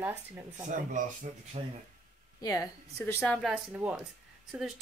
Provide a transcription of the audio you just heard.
Blasting it with something. Sandblasting it to clean it. Yeah, so they're sandblasting the walls. So there's